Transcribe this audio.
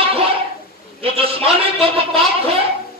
हो, जो जिस्मानी तौर पर पाक हो।